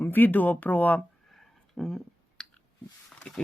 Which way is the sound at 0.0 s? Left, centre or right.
Left.